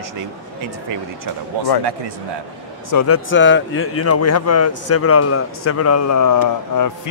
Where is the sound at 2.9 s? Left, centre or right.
Left.